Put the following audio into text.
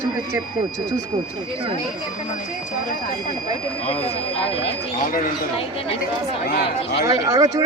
చెప్పుకోవచ్చు, చూసుకోవచ్చు. చూడండి. ఆగో చూడండి.